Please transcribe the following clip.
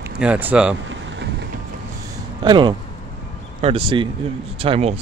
Yeah, it's, I don't know. Hard to see. Time will